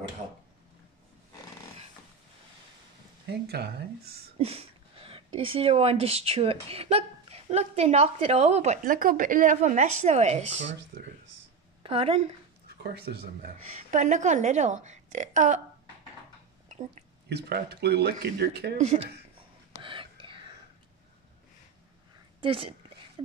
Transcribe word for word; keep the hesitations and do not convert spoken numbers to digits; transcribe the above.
Would help. Hey guys. Do you see the one just chew it? Look, look, they knocked it over, but look how bit of a mess there is. Of course there is. Pardon? Of course there's a mess. But look how little. Uh, He's practically licking your camera. There's.